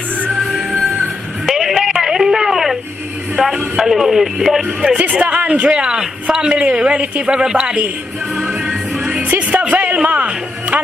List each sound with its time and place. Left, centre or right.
0.7 s music: centre
2.0 s a sound: centre
3.5 s speech: centre
4.9 s speech: right
8.4 s music: centre
9.0 s music: right